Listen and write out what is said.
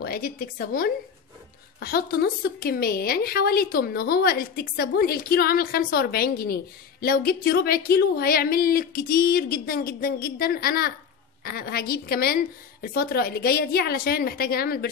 وادي التكسبون هحط نص الكمية، يعني حوالي تمن. هو التكسبون الكيلو عامل 45 جنيه، لو جبتي ربع كيلو هيعمل لك كتير جدا جدا جدا. أنا هجيب كمان الفترة اللي جاية دي علشان محتاجه اعمل.